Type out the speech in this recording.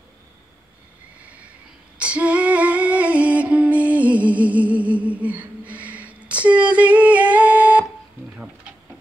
Take me to the end. นะครับ